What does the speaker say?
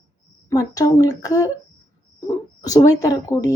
மற்றவங்களுக்கு சுவை தரக்கூடிய.